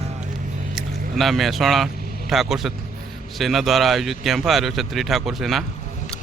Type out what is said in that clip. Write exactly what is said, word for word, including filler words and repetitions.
અને આ મહેસાણા ઠાકોર સેના દ્વારા આયોજિત કેમ્પ આવ્યો, ક્ષત્રિય ઠાકોર સેના.